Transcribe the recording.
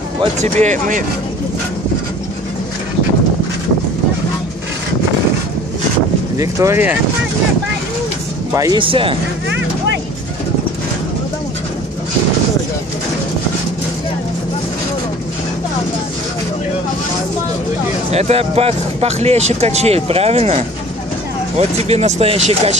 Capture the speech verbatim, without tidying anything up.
Вот тебе мы... Виктория? Я боюсь. Боишься? Ага, ой. Это пох- похлеще качель, правильно? Вот тебе настоящий качель.